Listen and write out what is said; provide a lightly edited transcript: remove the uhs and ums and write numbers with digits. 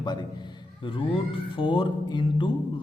পারি, √4 ইন্টু।